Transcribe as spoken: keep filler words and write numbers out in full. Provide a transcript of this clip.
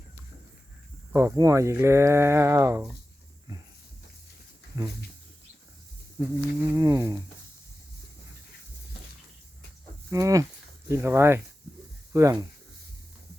ออกงัวอีกแล้ว อืม อืม อืมกินเข้าไป เฟื่อง